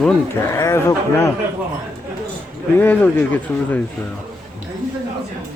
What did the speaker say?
계속 그냥 계속 이렇게 줄을 서 있어요.